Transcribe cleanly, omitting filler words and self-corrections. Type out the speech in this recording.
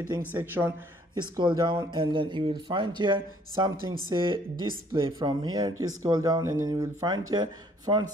Section, scroll down and then you will find here something say display. From here to scroll down and then you will find here front.